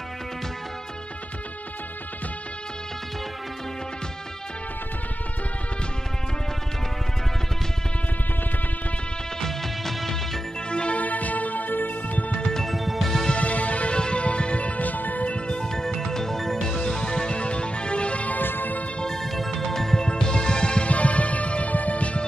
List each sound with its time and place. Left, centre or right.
9.4 s music: centre
10.7 s music: left
11.0 s music: left
12.6 s music: centre
13.4 s music: left
13.9 s music: left
15.2 s music: left
15.6 s music: centre; by 18.2 s left
18.2 s music: left
19.0 s music: centre
20.0 s music: left
20.9 s music: left